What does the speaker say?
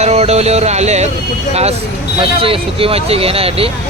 वडवलीवरून आले आहेत खास मच्छी, सुकी मच्छी घेण्यासाठी.